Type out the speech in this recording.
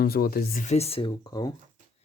Zł z wysyłką.